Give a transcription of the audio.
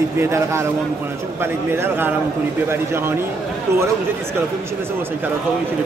معده رو قهرمان می‌کنن، چون پلید معده رو قهرمان کنی ببری جهانی، دوباره اونجا disqualify می‌شه، مثل حسین کلاته که.